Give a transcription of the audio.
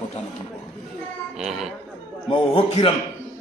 Tan ma o hokkiram.